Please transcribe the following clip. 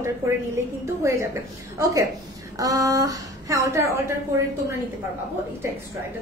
করে নিলে কিন্তু হয়ে যাবে। ওকে, হ্যাঁ, অল্টার করে তোমরা নিতে পারবা। এটা এক্সট্রা, এটা।